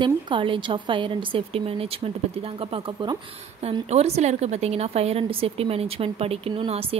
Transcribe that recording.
SEM College of Fire and Safety Management பற்றி தாங்க பார்க்க போகிறோம். ஒரு சிலருக்கு பார்த்தீங்கன்னா fire and safety management படிக்கணும்னு ஆசையாக.